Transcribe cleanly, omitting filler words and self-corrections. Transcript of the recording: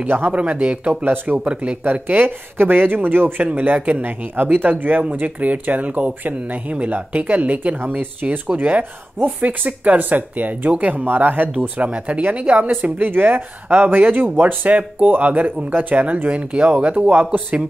यहाँ पर मैं देखता हूँ प्लस के ऊपर क्लिक करके कि भैया जी मुझे ऑप्शन मिला कि नहीं। अभी तक जो है मुझे क्रिएट चैनल का ऑप्शन नहीं मिला, ठीक है। लेकिन हम इस चीज़ को जो है वो फिक्स कर सकते हैं, जो कि हमारा है दूसरा मेथड। यानी कि आपने सिंपली जो है भैया जी व्हाट्सएप को अगर उनका चैनल ज्वाइन किया होगा तो वो आपको सिंपली